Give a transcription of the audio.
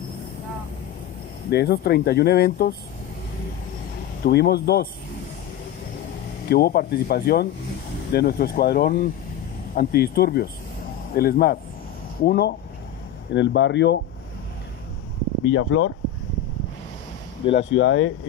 De esos 31 eventos, tuvimos dos que hubo participación de nuestro escuadrón antidisturbios, el ESMAD. Uno en el barrio Villaflor de la ciudad de